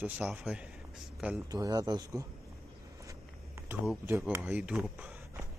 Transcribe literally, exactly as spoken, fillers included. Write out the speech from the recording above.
तो साफ है, कल धोया था उसको। धूप देखो भाई, धूप।